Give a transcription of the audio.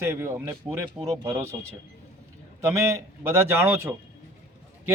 એવો અમને પૂરેપૂરો ભરોસો છે. તમે બધા જાણો છો.